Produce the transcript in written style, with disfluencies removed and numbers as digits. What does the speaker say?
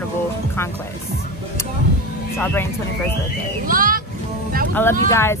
Conquest. Celebrating 21st birthday. I love you guys.